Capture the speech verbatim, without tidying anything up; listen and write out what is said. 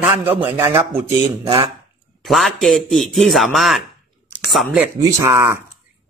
ท่านก็เหมือนกันครับปู่จีนนะ พระเกจิที่สามารถ สำเร็จวิชา